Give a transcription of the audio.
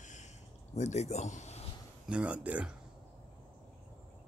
Where'd they go? They're out there.